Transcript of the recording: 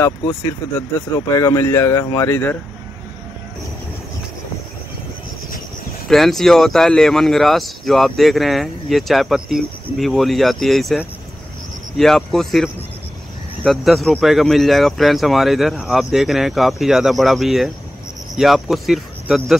आपको सिर्फ 10-10 रुपए का मिल जाएगा हमारे इधर। फ्रेंड्स ये होता है लेमन ग्रास जो आप देख रहे हैं, ये चाय पत्ती भी बोली जाती है इसे। ये आपको सिर्फ 10-10 रुपए का मिल जाएगा फ्रेंड्स हमारे इधर। आप देख रहे हैं काफ़ी ज़्यादा बड़ा भी है। ये आपको सिर्फ 10-10